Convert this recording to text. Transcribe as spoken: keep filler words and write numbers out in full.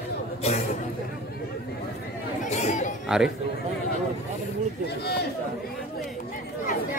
Arif.